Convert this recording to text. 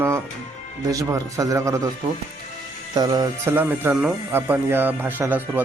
देशभर साजरा करत असतो. तर चला मित्रांनो, आपण या भाषणाला सुरुवात.